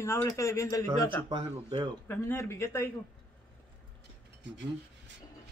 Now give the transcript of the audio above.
No les quede bien deliciosa. Chuparse los dedos. Pues una servilleta, hijo.